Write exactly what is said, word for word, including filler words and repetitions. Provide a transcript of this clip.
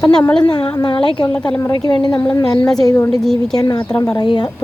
അപ്പം നമ്മൾ നാളേക്കുള്ള തലമുറയ്ക്ക് വേണ്ടി നമ്മൾ നന്മ ചെയ്തുകൊണ്ട് ജീവിക്കാൻ മാത്രം പറയുക.